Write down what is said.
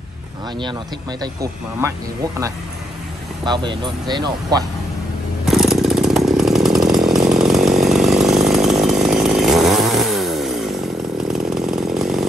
Đó, anh em nó thích máy tay cụt mà mạnh thì guốc này, bao bền luôn, dễ nổ khỏe.